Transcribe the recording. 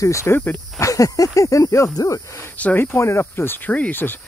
Too stupid, and he'll do it. So he pointed up to this tree. He says,